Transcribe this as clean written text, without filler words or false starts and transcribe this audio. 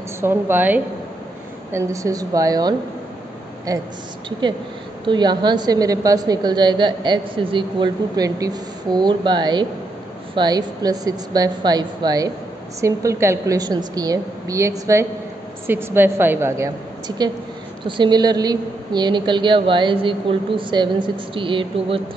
X on y and this is y on x, ठीक है। तो यहाँ से मेरे पास निकल जाएगा x is equal to 24 by 5 plus 6 by 5 y। Simple calculations की हैं, bxy 6 by 5 आ गया, ठीक है। तो सिमिलरली ये निकल गया y is equal to 768 over।